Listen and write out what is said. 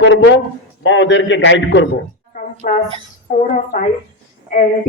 করব বা ওদেরকে গাইড করব। From class 4 or 5 and.